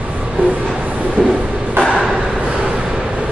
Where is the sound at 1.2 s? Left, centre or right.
Right.